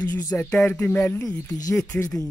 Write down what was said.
100'e, derdim 50 idi, yetirdin.